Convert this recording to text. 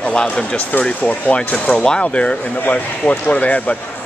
Allowed them just 34 points, and for a while there in the fourth quarter they had but